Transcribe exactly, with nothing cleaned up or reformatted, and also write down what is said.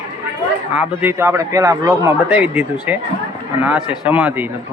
આ બધું તો આપણે પેલા બ્લોગમાં બતાવી જ દીધું છે. અને આ છે સમાધિ લગભગ.